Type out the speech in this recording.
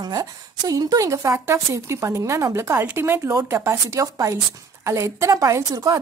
So into நீங்கள் factor of safety பண்ணிங்கன்னா நம்மளுக்கு ultimate load capacity of piles, அதில் எத்தனை பைல்ஸ் இருக்கோ.